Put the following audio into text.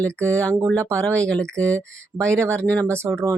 அங்குள்ள பறவைகளுக்கு, பைரவர்னு நம்ம சொல்கிறோம்.